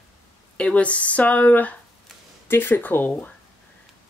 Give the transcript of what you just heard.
It was so difficult